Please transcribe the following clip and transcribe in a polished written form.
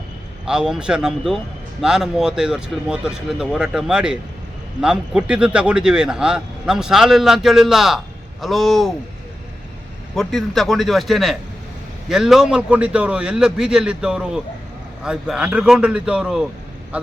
ಆ ವಂಶ ನಮ್ಮದು. ನಾನು 35 ವರ್ಷಗಳು, 30 ವರ್ಷಗಳಿಂದ ಹೋರಾಟ ಮಾಡಿ ನಮ್ಗೆ ಕೊಟ್ಟಿದ್ದನ್ನು ತಗೊಂಡಿದ್ದೀವಿ. ನಮ್ಗೆ ಸಾಲ ಇಲ್ಲ ಅಂತೇಳಿಲ್ಲ. ಹಲೋ, ಕೊಟ್ಟಿದ್ದನ್ನು ತಗೊಂಡಿದ್ದೀವಿ ಅಷ್ಟೇ. ಎಲ್ಲೋ ಮಲ್ಕೊಂಡಿದ್ದವರು, ಎಲ್ಲೋ ಬೀದಿಯಲ್ಲಿದ್ದವರು, ಅಂಡರ್ಗ್ರೌಂಡಲ್ಲಿದ್ದವರು.